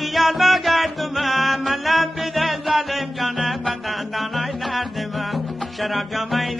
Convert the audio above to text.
یال بگردم، من لب بیده ظالم جانه بدن دانای درد من. شراب جامای.